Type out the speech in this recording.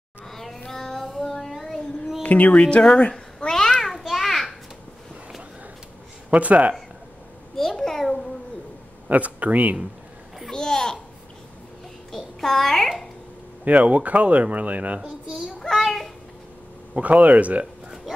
Can you read to her? Wow, yeah. What's that? That's green. Yeah. A car? Yeah, what color, Marlena? Is it car? What color is it?